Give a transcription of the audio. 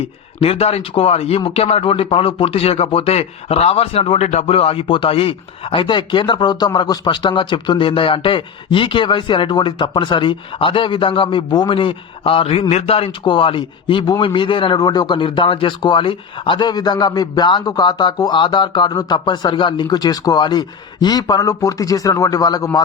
నిర్ధారించుకోవాలి. ఈ ముఖ్యమైనటువంటి పనులు పూర్తి చేయకపోతే రావాల్సినటువంటి డబ్బులు ఆగిపోతాయి. అయితే కేంద్ర ప్రభుత్వం మనకు స్పష్టంగా చెప్తుంది ఏంటంటే ఈ కేవైసీ అనేటువంటిది తప్పనిసరి. అదే విధంగా మీ భూమిని నిర్ధారించుకోవాలి. ఈ భూమి మీదేనటువంటి ఒక నిర్ధారణ చేసుకోవాలి. అదే విధంగా మీ బ్యాంకు ఖాతాకు ఆధార్ కార్డును తప్పనిసరిగా లింకు చేసుకోవాలి. ఈ పనులు పూర్తి చేసినటువంటి వాళ్ళకు.